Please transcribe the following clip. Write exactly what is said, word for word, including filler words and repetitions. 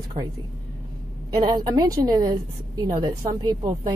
Crazy. And as I mentioned in this, you know, that some people think